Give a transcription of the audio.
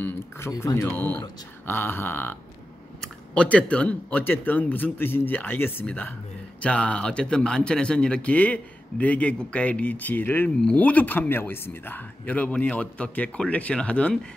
그렇군요. 일반적으로는 그렇죠. 아하. 어쨌든 무슨 뜻인지 알겠습니다. 네. 자, 어쨌든 만천에서는 이렇게 네 개 국가의 리치를 모두 판매하고 있습니다. 여러분이 어떻게 콜렉션을 하든.